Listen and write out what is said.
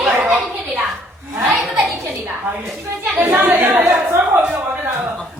တက်ကြီးဖြစ်နေလား။အဲ့တက်ကြီးဖြစ်နေလား။ဒီဘက်ကြက် ရရရရစောခေါ်ပြီးတော့ဘာဖြစ်လာလဲ။